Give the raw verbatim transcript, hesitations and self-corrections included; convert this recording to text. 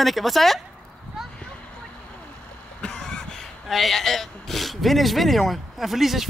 Ik, wat zei je? Hey, eh, pff, winnen is winnen, jongen. En verliezen is